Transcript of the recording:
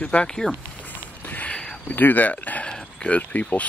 Back here. We do that because people